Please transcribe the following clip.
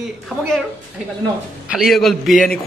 খাবগৈ আৰু আহি পালে ন। খালী হৈ গ'ল বিৰিয়ানী।